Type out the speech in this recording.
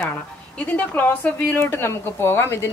ആണ്. ഇതിന്റെ ക്ലോസപ്പ് വ്യൂയിലോട്ട് നമുക്ക് പോകാം. ഇതിന്റെ